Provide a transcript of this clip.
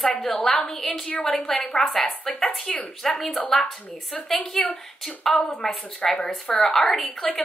Decided to allow me into your wedding planning process. Like, that's huge. That means a lot to me. So thank you to all of my subscribers for already clicking